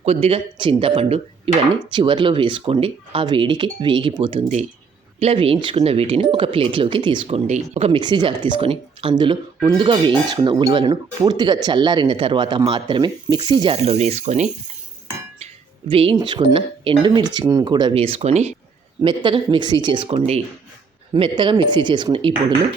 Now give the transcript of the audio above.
కొద్దిగా చింతపండు ఇవన్నీ చివర్లో వేసుకోండి. ఆ వేడికి వేగిపోతుంది. ఇలా వేయించుకున్న వీటిని ఒక ప్లేట్లోకి తీసుకోండి. ఒక మిక్సీ జార్ తీసుకొని అందులో ముందుగా వేయించుకున్న ఉలవలను పూర్తిగా చల్లారిన తర్వాత మాత్రమే మిక్సీ జార్లో వేసుకొని, వేయించుకున్న ఎండుమిర్చిని కూడా వేసుకొని మెత్తగా మిక్సీ చేసుకోండి. మెత్తగా మిక్సీ చేసుకున్న ఈ పొడిలో.